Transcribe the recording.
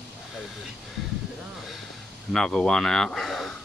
Another one out.